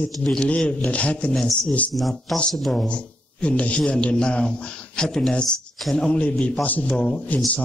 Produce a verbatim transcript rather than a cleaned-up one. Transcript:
To believe that happiness is not possible in the here and the now. Happiness can only be possible in some.